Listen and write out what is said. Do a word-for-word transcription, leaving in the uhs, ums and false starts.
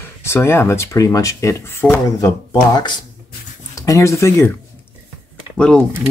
So yeah, that's pretty much it for the box. And here's the figure. Little